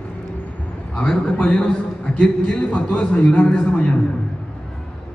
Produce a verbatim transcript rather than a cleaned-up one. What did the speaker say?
A ver, compañeros, ¿a quién, quién le faltó desayunar en esta mañana?